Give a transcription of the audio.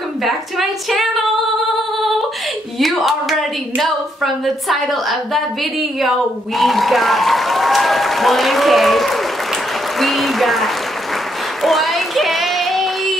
Welcome back to my channel. You already know from the title of that video, we got 1K. We got 1K.